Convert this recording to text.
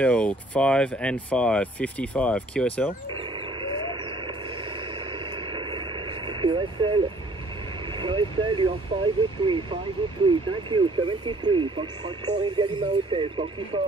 5 and 5, 55 QSL. QSL, QSL, you are 503, 503, thank you, 73, Foxtrot 4 India Lima Hotel, 44.